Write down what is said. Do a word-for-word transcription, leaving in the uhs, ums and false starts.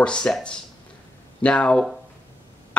Sets. Now,